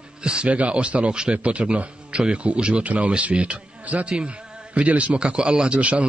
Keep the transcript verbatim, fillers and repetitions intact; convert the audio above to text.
svega ostalog što je potrebno čovjeku u životu na ovome svijetu. Zatim vidjeli smo kako Allah dželle.